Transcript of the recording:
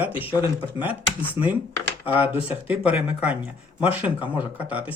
Взяти ще один предмет і з ним досягти перемикання. Машинка може кататися.